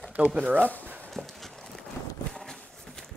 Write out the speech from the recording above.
Open her up.